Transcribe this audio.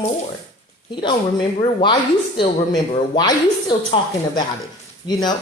More. He don't remember it. Why you still remember it? Why you still talking about it? You know?